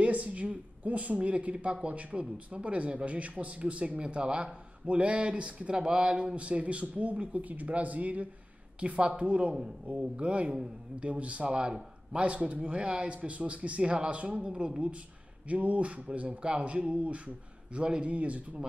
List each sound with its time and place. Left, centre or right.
0.0 s a woman's voice: right